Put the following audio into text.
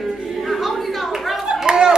Now hold it on.